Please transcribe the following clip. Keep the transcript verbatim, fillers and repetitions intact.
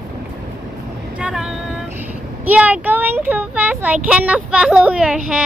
Ta-da! You are going too fast. I cannot follow your hand.